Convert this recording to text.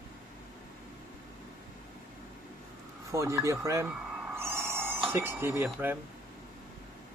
4 GB of RAM, 6 GB of RAM.